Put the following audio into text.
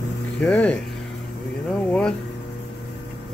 Okay, well, you know what?